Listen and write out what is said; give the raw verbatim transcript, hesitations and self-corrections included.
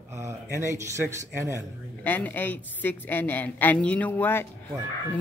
Uh, N H six N N. N H six N N. And you know what? What?